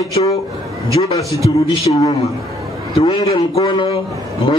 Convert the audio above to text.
Hicho juu basi turudishe nyuma, tuunge mkono.